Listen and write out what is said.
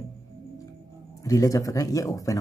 Relay जब ये open.